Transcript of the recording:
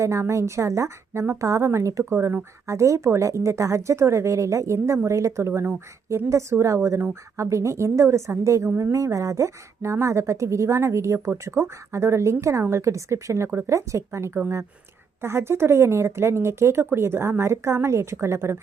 நாம் இன்ஷா அல்லாஹ் நம்ம பாவ மன்னிப்பு கோரணும். அதே போல் இந்த தஹஜ்ஜத்தோட வேலையில் எந்த முறையில் தொழுவணும், எந்த சூறா ஓதணும் அப்படின்னு எந்த ஒரு சந்தேகமுமே வராது. நாம் அதை பற்றி விரிவான வீடியோ போட்டிருக்கோம். அதோட லிங்க்கை நான் உங்களுக்கு டிஸ்கிரிப்ஷனில் கொடுக்குறேன், செக் பண்ணிக்கோங்க. தஹஜ்ஜத்துடைய நேரத்தில் நீங்கள் கேட்கக்கூடிய துஆ மறுக்காமல் ஏற்றுக்கொள்ளப்படும்.